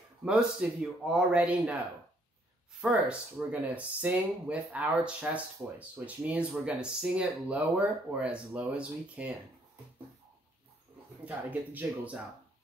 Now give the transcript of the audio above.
Most of you already know. First, we're going to sing with our chest voice, which means we're going to sing it lower or as low as we can. Gotta get the jiggles out.